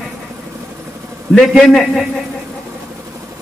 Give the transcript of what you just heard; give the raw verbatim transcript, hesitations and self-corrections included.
लेकिन।